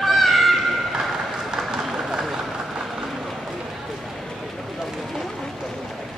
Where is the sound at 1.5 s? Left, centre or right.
Centre.